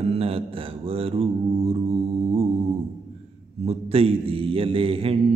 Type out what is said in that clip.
ನನ್ನ ತವರೂರು, ಮುತ್ತೈದೆಯಲೆ ಹೆಣ್ಣು.